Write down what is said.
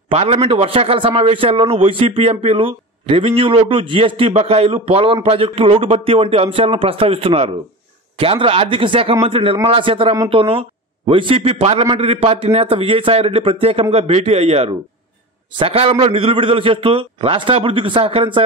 Parliament వర్షాకాల సమావేశాల్లోనూ YCP ఎంపీలు revenue లోటు, జీఎస్టీ బకాయిలు, పోలవరం ప్రాజెక్టు లోటు భర్తీ వంటి అంశాలను ప్రస్తావిస్తున్నారు. కేంద్ర ఆర్థిక శాఖ మంత్రి నిర్మలా సీతారామన్తోనూ YCP parliamentary party నేత విజయసాయిరెడ్డి ప్రత్యేకంగా భేటీ అయ్యారు. సకాలంలో నిధులు విడుదల చేస్తూ రాష్ట్రాభివృద్ధికి సహకరించాలని.